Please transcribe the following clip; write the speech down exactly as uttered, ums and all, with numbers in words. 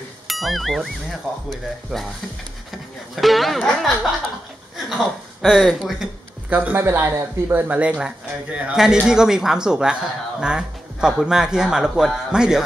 ห้องโค้ด ไม่ให้ขอคุยเลย เหรอ เอ้า เออ ก็ไม่เป็นไรเนี่ยพี่เบิร์ดมาเร่งแล้ว โอเคครับ แค่นี้พี่ก็มีความสุขแล้วนะ ขอบคุณมากที่ให้มารบกวน ไม่เดี๋ยว